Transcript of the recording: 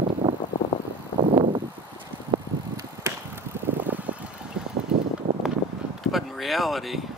But in reality,